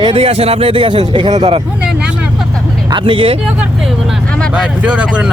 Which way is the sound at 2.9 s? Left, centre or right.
Right.